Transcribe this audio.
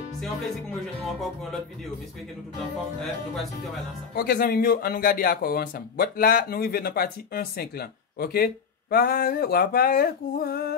Se yon plezi pou m rejwenn nou ankò pou yon lòt videyo. M espere ke nou tout anfòm. Nou pral swiv travay la ansanm. Ok zanmi m yo, an nou gade akò yo ansanm. But la, nou rive nan pati 1 5 lan. Ok. Pare, wa pare kou a.